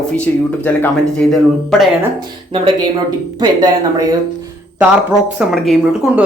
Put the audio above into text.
Official YouTube channel comment ചെയ്തതിൽ ഉൾപ്പെടെയാണ് നമ്മുടെ ഗെയിമിലോട്ട് ഇപ്പോൾ എന്തായാലും നമ്മുടെ ഈ താർ പ്രോക്സ് നമ്മുടെ ഗെയിമിലോട്ട്.